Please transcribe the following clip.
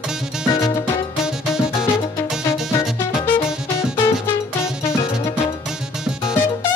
(no speech)